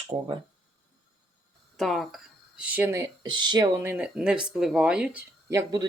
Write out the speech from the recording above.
Вершкове. Так, ще вони не вспливають. Як будуть